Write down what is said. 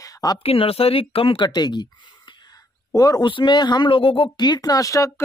आपकी नर्सरी कम कटेगी। और उसमें हम लोगों को कीटनाशक।